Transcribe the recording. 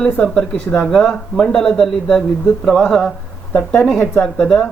ಸಂಪರ್ಕಿಸಿದಾಗ ಮಂಡಲದಲ್ಲಿದ್ದ ವಿದ್ಯುತ್ ಪ್ರವಾಹ ತಟ್ಟನೆ ಹೆಚ್ಚಾಗ್ತದ.